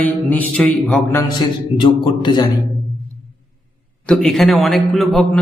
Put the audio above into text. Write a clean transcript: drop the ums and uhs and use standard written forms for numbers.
নিশ্চয়ই ভগ্নাংশের যোগ করতে জানি। তো এখানে অনেকগুলো ভগ্নাংশ।